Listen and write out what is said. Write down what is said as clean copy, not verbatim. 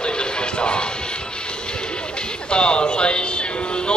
トいたしました。さあ最終の。